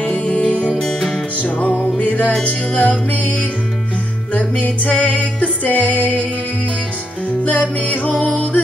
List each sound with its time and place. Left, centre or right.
0.1 s music: left
0.7 s music: centre
1.4 s music: left
7.4 s music: left